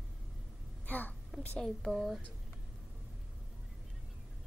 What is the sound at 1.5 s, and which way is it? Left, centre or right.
Speech, centre.